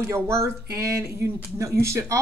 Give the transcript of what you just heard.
Your worth, and you know you should